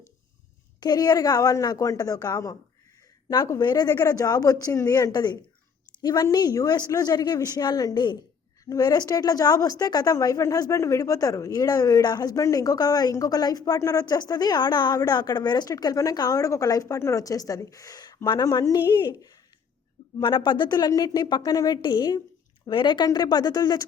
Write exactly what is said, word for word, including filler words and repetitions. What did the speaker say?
Career కావాలి నాకు అంటది ఒక ఆమె. నాకు వేరే దగ్గర జాబ్ వచ్చింది అంటది. ఇవన్నీ యూఎస్లో జరిగే విషయాలండి. వేరే స్టేట్లో జాబ్ వస్తే కథం, wife and husband విడిపోతారు. ఈడ ఈడ హస్బెండ్ ఇంకొక ఇంకొక లైఫ్ పార్ట్నర్ వచ్చేస్తుంది. ఆడ ఆవిడ అక్కడ వేరే స్టేట్కి వెళ్ళిపోయినాక ఆవిడకు ఒక లైఫ్ పార్ట్నర్ వచ్చేస్తుంది. మనం అన్నీ మన పద్ధతులన్నింటినీ పక్కన పెట్టి వేరే కంట్రీ పద్ధతులు తెచ్చు.